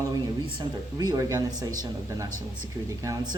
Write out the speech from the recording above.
Following a recent reorganization of the National Security Council.